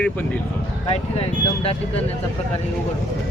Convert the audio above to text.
पण देईल. काही ठिकाणी दमदाटी करण्याचा प्रकारही उघड होतो.